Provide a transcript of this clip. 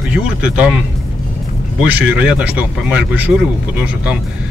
Юрты, там больше вероятно, что поймаешь большую рыбу, потому что там